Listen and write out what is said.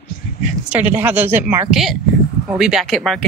Started to have those at market. We'll be back at market.